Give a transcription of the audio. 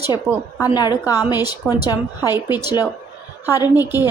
చెప్పు అన్నాడు కామేష్ కొంచెం హై పిచ్లో. హరిణికి.